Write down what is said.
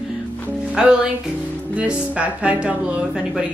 I will link this backpack down below if anybody